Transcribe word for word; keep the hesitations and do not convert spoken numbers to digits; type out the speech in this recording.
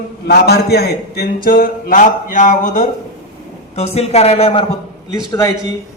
लाभार्थी आहेत त्यांचं लाभ या अगोदर तहसील कार्यालयामार्फत लिस्ट जायची.